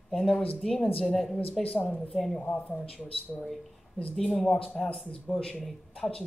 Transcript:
And there was demons in it. It was based on a Nathaniel Hawthorne short story. This demon walks past this bush and he touches